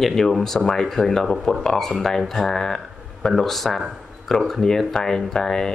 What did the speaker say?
ញាតិញោមសម័យឃើញដល់ព្រះពុទ្ធព្រះអង្គសម្ដែងថា មនុស្សសត្វគ្រប់គ្នាតែងតែ